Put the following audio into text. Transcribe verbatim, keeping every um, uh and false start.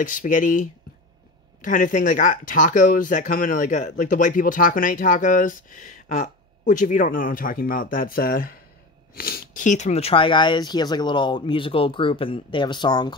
Like spaghetti kind of thing, like uh, tacos that come in like a like the white people taco night tacos, uh, which if you don't know what I'm talking about, that's uh Keith from the Try Guys. He has like a little musical group and they have a song.